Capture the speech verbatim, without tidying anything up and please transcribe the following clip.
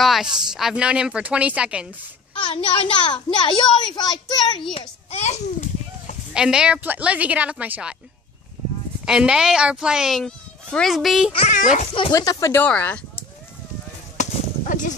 Gosh, I've known him for twenty seconds. Oh, no, no, no. You owe me for like three hundred years. And they're pl- Lizzie, get out of my shot. And they are playing Frisbee with, with a fedora. I'm just